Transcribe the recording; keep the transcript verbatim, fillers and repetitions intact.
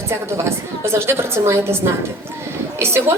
До вас. Ви завжди про це маєте знати. І сьогодні.